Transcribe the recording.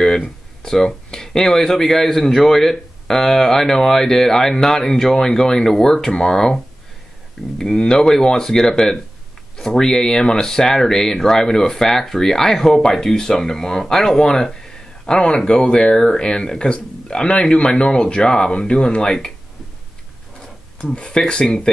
Good. So, anyways, hope you guys enjoyed it. I know I did. I'm not enjoying going to work tomorrow. Nobody wants to get up at 3 a.m. on a Saturday and drive into a factory. I hope I do something tomorrow. I don't want to go there, and because I'm not even doing my normal job. I'm doing like fixing things.